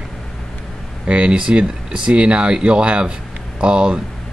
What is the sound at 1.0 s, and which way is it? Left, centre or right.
Speech, right.